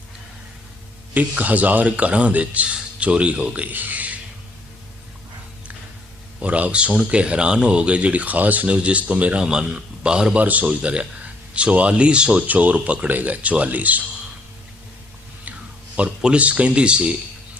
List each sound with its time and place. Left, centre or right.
1.1 s speech: right
6.4 s speech: right
10.4 s speech: right
15.5 s a sound: right
16.0 s speech: centre